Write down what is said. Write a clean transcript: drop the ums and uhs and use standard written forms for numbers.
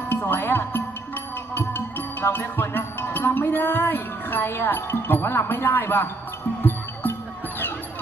สวยอ่ะ เราไม่คนนะ ลำไม่ได้ ใครอ่ะ บอกว่าลำไม่ได้ป่ะ